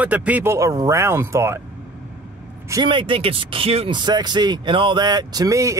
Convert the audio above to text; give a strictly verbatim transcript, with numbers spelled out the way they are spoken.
What the people around thought. She may think it's cute and sexy and all that. To me,